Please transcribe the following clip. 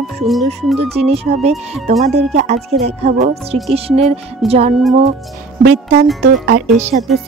সুন্দর সুন্দর জিনিস হবে। তোমাদেরকে আজকে দেখাবো শ্রীকৃষ্ণের জন্ম বৃত্তান্ত আর এর সাথে।